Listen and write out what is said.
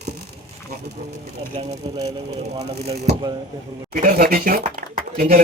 Peter Satish, Chinchal.